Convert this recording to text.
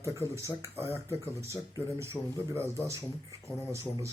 Ayakta kalırsak dönemin sonunda biraz daha somut korona sonrası.